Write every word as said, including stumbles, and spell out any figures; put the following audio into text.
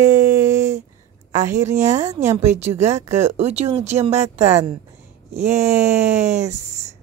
Akhirnya nyampe juga ke ujung jembatan. Yes.